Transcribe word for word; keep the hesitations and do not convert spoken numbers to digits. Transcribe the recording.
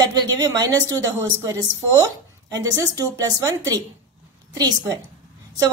That will give you minus two the whole square is four, and this is two plus one, three. three square. So